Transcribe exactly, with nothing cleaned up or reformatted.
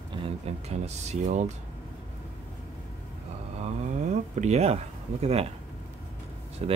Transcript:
and, and kinda sealed. Uh, but yeah, look at that. So then.